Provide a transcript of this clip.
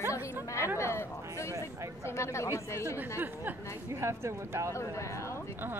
So he mapped it. So he mapped that You have to whip out the Around.